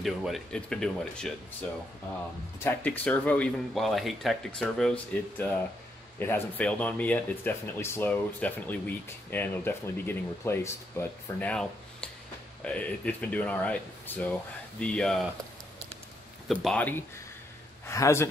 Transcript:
It's been doing what it should. So the Tacktick servo, even while I hate Tacktick servos, it hasn't failed on me yet. It's definitely slow, it's definitely weak, and it'll definitely be getting replaced. But for now, it's been doing all right. So the body hasn't